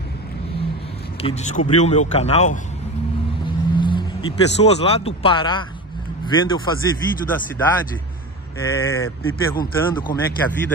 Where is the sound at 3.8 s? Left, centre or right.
Centre.